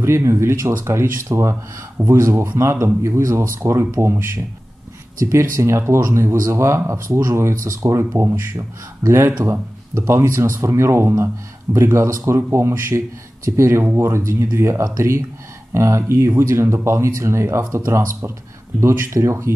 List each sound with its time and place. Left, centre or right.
0.0 s speech: right